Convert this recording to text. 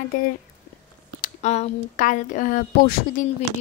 আমাদের কাল পরশু দিন ভিডিও।